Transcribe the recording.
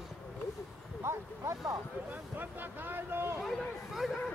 Bleib mal!